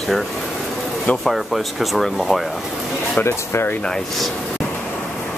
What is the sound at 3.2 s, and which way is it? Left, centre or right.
Speech, left.